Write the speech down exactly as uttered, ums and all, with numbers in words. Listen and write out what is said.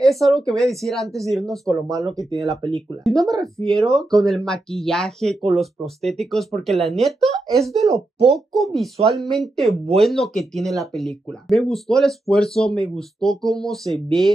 Es algo que voy a decir antes de irnos con lo malo que tiene la película. Y no me refiero con el maquillaje, con los prostéticos, porque la neta es de lo poco visualmente bueno que tiene la película. Me gustó el esfuerzo, me gustó cómo se ve.